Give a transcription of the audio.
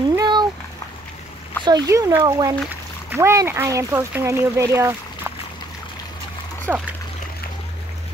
know when I am posting a new video. So.